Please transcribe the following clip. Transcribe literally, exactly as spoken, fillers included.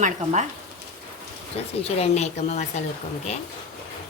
ಮಾಡ್ಕೊಂಬ. Friends, ಒಂಚೂರು ಎಣ್ಣೆ ಹಾಕೊಂಬ ಮಸಾಲೆ ಹುರ್ಕೊಂಬಕ್ಕೆ.